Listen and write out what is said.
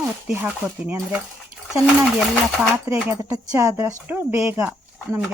ಒತ್ತಿ ಹಾಕೋತೀನಿ. ಅಂದರೆ ಚೆನ್ನಾಗಿ ಎಲ್ಲ ಪಾತ್ರೆಗೆ ಅದು ಟಚ್ ಆದಷ್ಟು ಬೇಗ ನಮಗೆ.